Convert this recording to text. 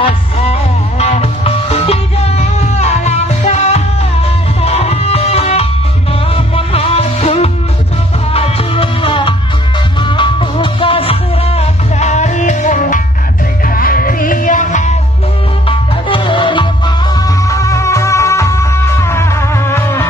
Di dalam dada, namun aku coba jua membuka surat darimu. Tapi yang aku terima.